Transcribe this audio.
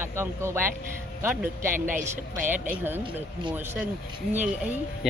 Bà con cô bác có được tràn đầy sức khỏe để hưởng được mùa xuân như ý.